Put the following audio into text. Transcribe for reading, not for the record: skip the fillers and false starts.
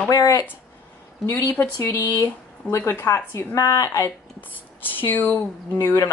Wear it. Nudie Patootie Liquid Catsuit Matte. It's too nude. I'm